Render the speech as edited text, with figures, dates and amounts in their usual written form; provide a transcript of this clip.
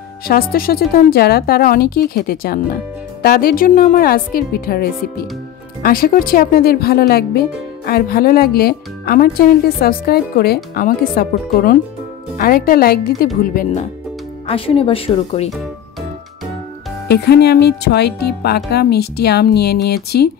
স্বাস্থ্য সচেতন যারা, তারা অনেকেই খেতে চান না, তাদের জন্য আমার আজকের পিঠার রেসিপি। আশা করছি আপনাদের ভালো লাগবে। আর ভালো লাগলে আমার চ্যানেলটি সাবস্ক্রাইব করে আমাকে সাপোর্ট করুন, আর একটা লাইক দিতে ভুলবেন না। আসুন এবার শুরু করি। এখানে আমি 6টি পাকা মিষ্টি আম নিয়ে নিয়েছি।